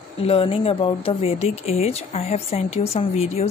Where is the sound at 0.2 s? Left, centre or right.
Left.